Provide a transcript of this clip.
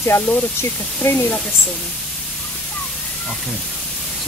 A loro circa 3.000 persone. Ok.